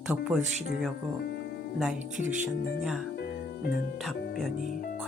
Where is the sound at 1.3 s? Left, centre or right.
Left.